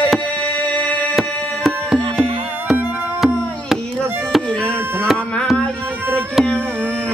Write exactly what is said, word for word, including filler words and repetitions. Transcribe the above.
រសៀលថ្នមហើយត្រជាំង។